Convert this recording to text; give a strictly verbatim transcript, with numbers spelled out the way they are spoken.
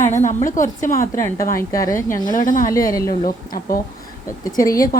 ആണ്. നമ്മൾ കുറച്ച് മാത്രമാണ് കേട്ടോ വാങ്ങിക്കാറ്. ഞങ്ങളിവിടെ നാല് പേരല്ലേ ഉള്ളൂ. അപ്പോൾ ചെറിയ.